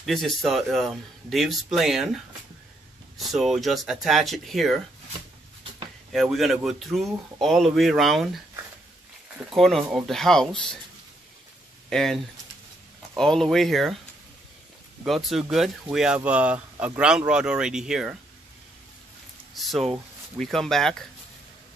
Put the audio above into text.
This is Dave's plan. So just attach it here, and we're gonna go through all the way around the corner of the house and all the way here. Got so good. We have a ground rod already here. So we come back.